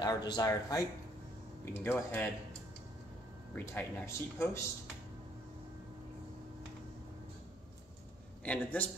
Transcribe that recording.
Our desired height, we can go ahead, retighten our seat post. And at this